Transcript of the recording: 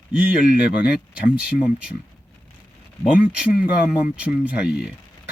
이 14번의 잠시 멈춤, 멈춤과 멈춤 사이에.